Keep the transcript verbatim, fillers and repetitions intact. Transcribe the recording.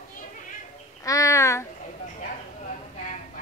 À.